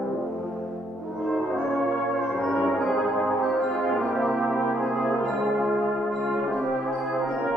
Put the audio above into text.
(no speech)